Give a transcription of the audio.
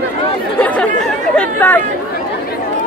It's back.